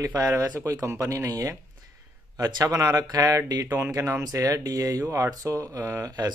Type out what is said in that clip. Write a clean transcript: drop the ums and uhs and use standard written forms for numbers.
Amplifier है, वैसे कोई कंपनी नहीं है, अच्छा बना रखा है। डी टोन के नाम से है, DAU 800S।